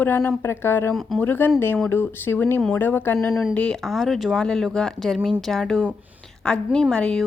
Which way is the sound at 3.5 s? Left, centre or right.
Centre.